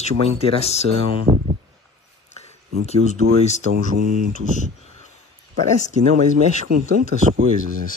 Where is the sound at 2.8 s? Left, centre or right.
Left.